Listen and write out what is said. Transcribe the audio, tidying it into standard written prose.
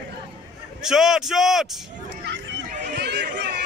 Shot, shot.